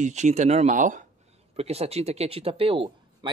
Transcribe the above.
Tinta normal, porque essa tinta aqui é tinta PU.